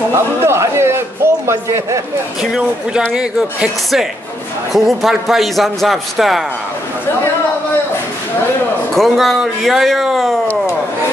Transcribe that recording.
아무도 아니에요. 포함만 이제. 김영욱 부장의 그 100세 9988234 합시다. 건강을 위하여.